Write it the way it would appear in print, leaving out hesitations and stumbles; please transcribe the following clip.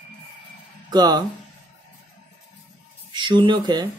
का शून्यक है।